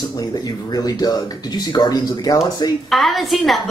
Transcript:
That you've really dug? Did you see Guardians of the Galaxy? I haven't seen that,